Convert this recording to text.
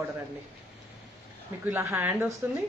Border అండి. మీకు ఇలా హ్యాండ్ వస్తుంది.